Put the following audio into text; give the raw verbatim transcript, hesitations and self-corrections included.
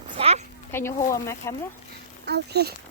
That? Can you hold on my camera? Okay.